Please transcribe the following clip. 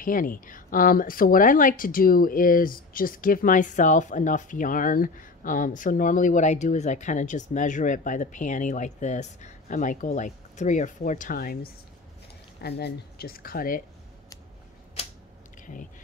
Pannie. So what I like to do is just give myself enough yarn. So normally what I do is I kind of just measure it by the panty like this. I might go like 3 or 4 times and then just cut it. Okay.